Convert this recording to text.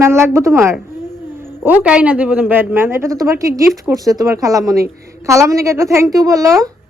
লাগবে তোমার? ও কাই না দিব না ব্যাটম্যান, এটা তো তোমার কি গিফট করছে তোমার খালামণি। খালামণিকে একটা thank you বলো।